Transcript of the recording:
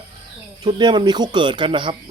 ชุดเนี้ยมันมีคู่เกิดกันนะครับ